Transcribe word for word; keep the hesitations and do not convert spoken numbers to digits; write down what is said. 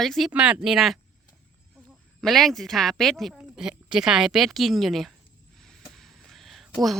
จักสิบมัดนี่นะ แมลงสิขาเป็ดนี่ จะขาให้เป็ดกินอยู่นี่ โอ้ย.